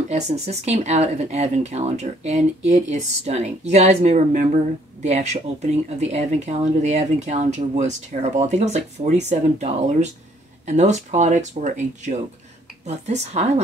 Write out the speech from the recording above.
Essence. This came out of an advent calendar, and it is stunning. You guys may remember the actual opening of the advent calendar. The advent calendar was terrible. I think it was like $47, and those products were a joke. But this highlighter